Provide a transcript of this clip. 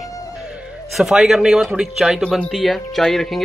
सफाई करने के बाद थोड़ी चाय तो बनती है, चाय रखेंगे।